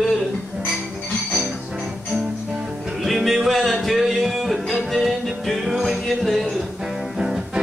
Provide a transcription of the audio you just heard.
Believe me when I tell you it's nothing to do with your letter.